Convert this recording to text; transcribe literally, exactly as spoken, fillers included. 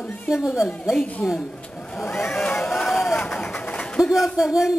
Civilization. The girl said, wait a